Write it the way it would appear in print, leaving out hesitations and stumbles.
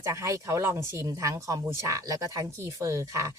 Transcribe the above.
จะให้เขาลองชิมทั้งคอมบูชาแล้วก็ทั้งคีเฟอร์ค่ะ